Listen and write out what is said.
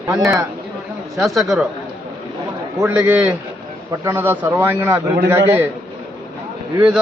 ಮಾನ್ಯ ಶಾಸಕರು ಕೂಡ್ಲಿಗಿ ಪಟ್ಟಣದ ಸರ್ವಾಂಗೀಣ ಅಭಿವೃದ್ಧಿಗಾಗಿ ವಿವಿಧ.